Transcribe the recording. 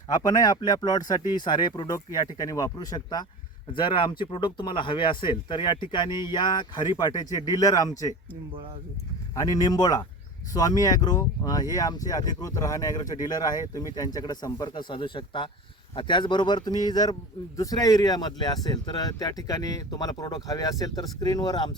आपणही आपल्या प्लॉटसाठी सारे प्रोडक्ट या ठिकाणी वापरू शकता. जर आमचे प्रोडक्ट तुम्हाला हवे असेल तर या ठिकाणी या खारीपाट्याचे डीलर आमचे आणि निंबोळा स्वामी ॲग्रो हे आमचे अधिकृत रहाणे ॲग्रोचे डीलर आहे. तुम्ही त्यांच्याकडे संपर्क साधू शकता. त्याचबरोबर तुम्ही जर दुसऱ्या एरियामधले असेल तर त्या ठिकाणी तुम्हाला प्रोडक्ट हवे असेल तर स्क्रीनवर आमचा.